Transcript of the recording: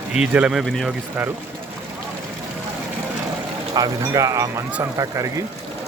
ఈ జలమే వినియోగిస్తారు. ఆ విధంగా ఆ మంచంతా కరిగి.